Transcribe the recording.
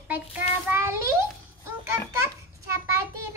కావాలి, ఇంకొక చపాతీ.